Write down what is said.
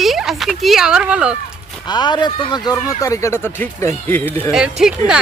আজকে কি আবার বলো? আরে তোমার জন্ম তারিখ এটা তো ঠিক নাই। ঠিক না।